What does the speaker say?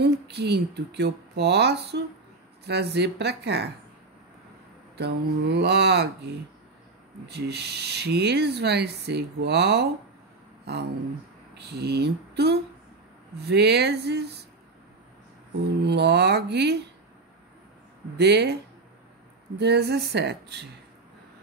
1 quinto que eu posso trazer para cá. Então, log de x vai ser igual a 1 quinto vezes o log de 17.